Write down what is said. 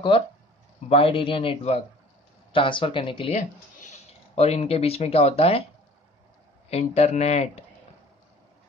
और wide area network transfer करने के लिए। और इनके बीच में क्या होता है? इंटरनेट।